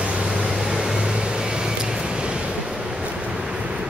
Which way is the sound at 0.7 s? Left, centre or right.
Centre.